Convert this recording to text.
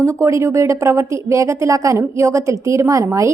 3 കോടി രൂപയുടെ പ്രവൃത്തി വേഗത്തിലാക്കാനും യോഗത്തിൽ തീരുമാനമായി.